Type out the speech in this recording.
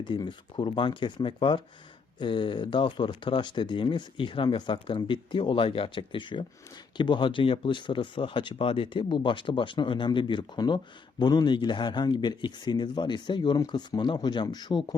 Dediğimiz kurban kesmek var. Daha sonra tıraş dediğimiz ihram yasaklarının bittiği olay gerçekleşiyor. Ki bu hacın yapılış sırası, hac ibadeti bu başlı başına önemli bir konu. Bununla ilgili herhangi bir eksiğiniz var ise yorum kısmına hocam şu konu